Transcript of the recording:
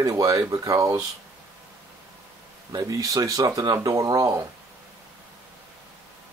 Anyway, because maybe you see something I'm doing wrong.